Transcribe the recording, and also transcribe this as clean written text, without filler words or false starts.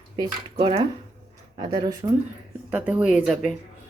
Paste করা আদা রসুন, তাতে হয়ে যাবে।